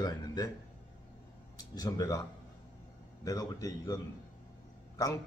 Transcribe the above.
있는데 이 선배가 내가 볼 때 이건.